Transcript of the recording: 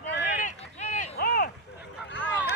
Hit it! Hit it! Run!